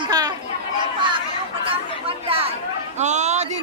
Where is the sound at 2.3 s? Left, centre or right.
Centre.